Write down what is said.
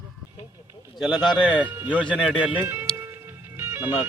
ಜಲಧಾರೆ ಯೋಜನೆ ಅಡಿಯಲ್ಲಿ ನಮ್ಮ